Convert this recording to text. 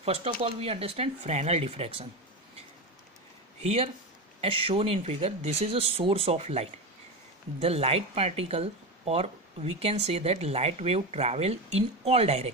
First of all, we understand Fresnel diffraction. Here, as shown in figure, this is a source of light. The light particle, or we can say that light wave travel in all directions.